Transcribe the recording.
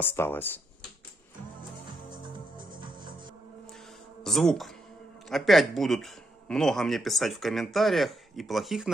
Осталось. Звук. Опять будут много мне писать в комментариях и плохих.